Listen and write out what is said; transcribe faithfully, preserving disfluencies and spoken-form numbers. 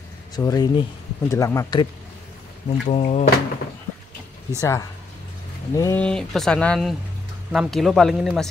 Sore ini menjelang maghrib, mumpung bisa. Ini pesanan enam kilo paling ini, Mas.